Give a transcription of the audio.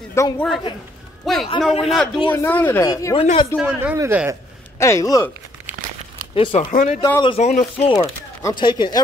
Don't worry. Okay. Wait, no, we're not doing none of that. We're not doing none of that. Hey, look. It's $100 on the floor. I'm taking